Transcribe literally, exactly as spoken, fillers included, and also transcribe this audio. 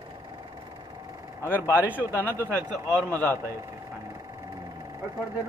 अगर बारिश होता ना तो शायद से और मज़ा आता है ये चीज़ खाने में। और थोड़ी देर।